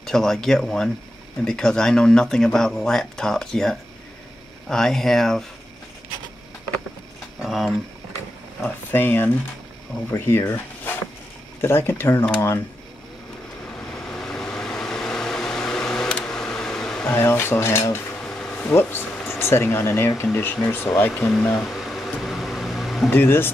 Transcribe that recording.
Till I get one, and because I know nothing about laptops yet, I have a fan over here that I can turn on. I also have, whoops, it's setting on an air conditioner so I can do this.